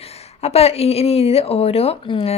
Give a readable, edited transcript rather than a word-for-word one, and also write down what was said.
അപ്പോൾ ഇനി ഇത് ഓരോ